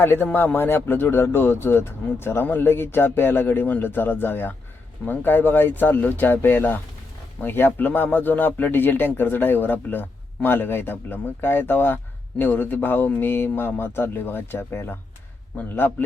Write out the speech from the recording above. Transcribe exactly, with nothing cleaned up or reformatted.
आले तर मामाने आपलं जोडदार डोचत. मग चला म्हणलं की चहा प्यायला गडी, म्हणलं चला जाऊया. मग काय बघा, चाललो चहा प्यायला. मग हे आपलं मामा जुनं आपलं डिझेल टँकरचं ड्रायव्हर आपलं मालक आहेत आपलं. मग काय तवा निवृत्ती भाऊ, मी, मामा चाललोय बघा चहा प्यायला. म्हणलं आपलं.